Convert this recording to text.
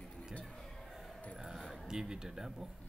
Okay, give it a double.